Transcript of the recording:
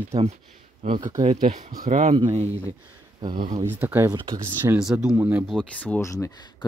Там какая-то охранная или такая вот, как изначально задуманная, блоки сложены.